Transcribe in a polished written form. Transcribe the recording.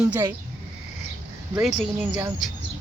Ninja आहे, बघितले की निंजा आमची.